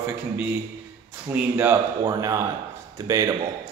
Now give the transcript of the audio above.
If it can be cleaned up or not, debatable.